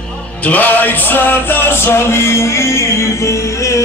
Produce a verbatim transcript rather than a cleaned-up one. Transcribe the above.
Dvajca da zavive.